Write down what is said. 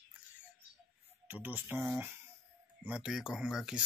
तो दोस्तों मैं तो ये कहूँगा कि।